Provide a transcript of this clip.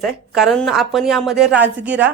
कारण आपण यामध्ये राजगिरा.